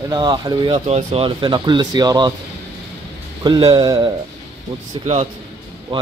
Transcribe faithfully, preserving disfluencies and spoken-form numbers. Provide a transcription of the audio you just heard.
هنا حلويات وهاي السوالف، هنا كل السيارات، كل موتوسيكلات.